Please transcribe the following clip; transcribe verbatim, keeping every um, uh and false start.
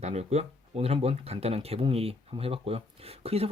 나누었고요. 오늘 한번 간단한 개봉기 한번 해봤고요. 크기.